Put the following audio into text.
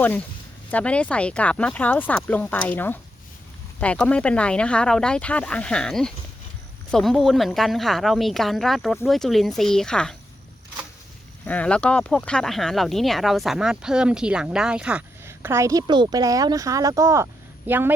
คนจะไม่ได้ใส่กาบมะพร้าวสับลงไปเนาะ แต่ก็ไม่เป็นไรนะคะ เราได้ธาตุอาหาร สมบูรณ์เหมือนกันค่ะ เรามีการราดรดด้วยจุลินทรีย์ค่ะ แล้วก็พวกธาตุอาหารเหล่านี้เนี่ยเราสามารถเพิ่มทีหลังได้ค่ะ ใครที่ปลูกไปแล้วนะคะ แล้วก็ยังไม่